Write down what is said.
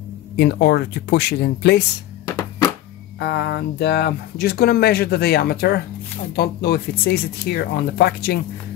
in order to push it in place. And I'm just going to measure the diameter. I don't know if it says it here on the packaging.